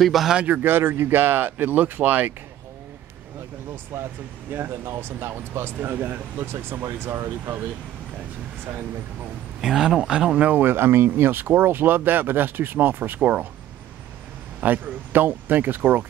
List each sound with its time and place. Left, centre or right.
0.0 s speech: centre
0.3 s speech: right
0.6 s speech: right
3.9 s speech: right
5.8 s speech: right
9.6 s speech: centre
10.5 s speech: right
14.6 s speech: right